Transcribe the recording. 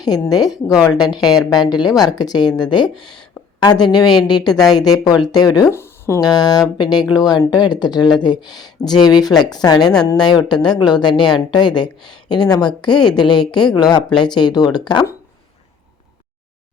ഇന്ന് golden hair ബാൻഡിൽ work ചെയ്യുന്നത്. അതിന് വേണ്ടിയിട്ട് ഇതാ ഇതേപോലത്തെ ഒരു പിന്നെ ഗ്ലൂ ആണ് കേട്ടോ എടുത്തിട്ടുള്ളത്. JV flex ആണ്, നന്നായി ഒട്ടുന്ന ഗ്ലൂ തന്നെയാണ് കേട്ടോ ഇത്. ഇനി നമുക്ക് ഇതിലേക്ക് ഗ്ലൂ അപ്ലൈ ചെയ്ത് കൊടുക്കാം.